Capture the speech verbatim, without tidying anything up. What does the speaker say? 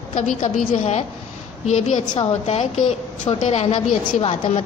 कभी कभी जो है ये भी अच्छा होता है कि छोटे रहना भी अच्छी बात है।